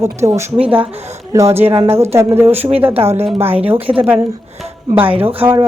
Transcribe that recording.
করতে অসুবিধা, লজে রান্না করতে আপনাদের অসুবিধা, তাহলে বাইরেও খেতে পারেন, বাইরেও খাবার।